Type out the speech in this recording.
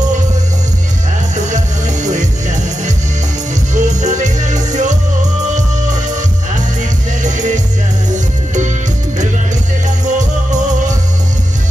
Ha tocado mi puerta, otra vez la ilusión, a mi vida regresa, nuevamente el amor.